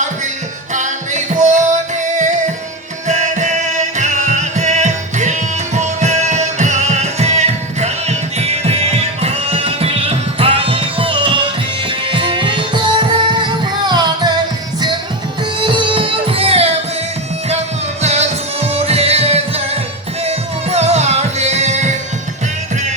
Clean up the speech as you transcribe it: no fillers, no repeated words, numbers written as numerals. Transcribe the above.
அணைவோனே. சுந்தரமான செந்தில் மேவு கந்த சூரேச பெருமாளே.